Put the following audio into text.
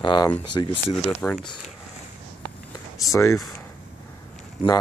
So you can see the difference. Safe, not.